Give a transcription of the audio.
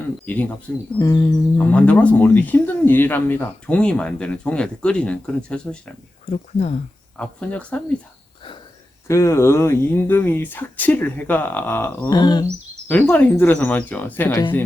일인갑습니다. 안 만들어서 모르는데 힘든 일이랍니다. 종이 만드는, 종이한테 끓이는 그런 채소시랍니다. 그렇구나. 아픈 역사입니다. 그 임금이 삭치를 해가 얼마나 힘들어서 맞죠. 생활.